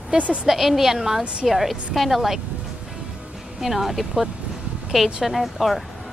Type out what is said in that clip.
This is the Indian mounds here. It's kind of like, you know, they put cage on it or.